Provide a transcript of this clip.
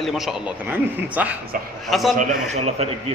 لي ما شاء الله. تمام صح؟ صح. حصل؟ ما شاء الله، ما شاء الله، فرق كبير.